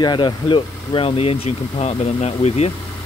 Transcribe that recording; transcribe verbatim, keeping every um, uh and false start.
Had a look around the engine compartment and that with you.